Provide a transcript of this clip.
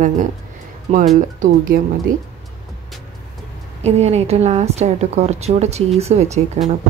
അതങ്ങ് മുകളിൽ തൂകിയാൽ മതി. ഇത് ഞാൻ ഏറ്റവും ലാസ്റ്റായിട്ട് കുറച്ചുകൂടെ ചീസ് വെച്ചേക്കാണ്.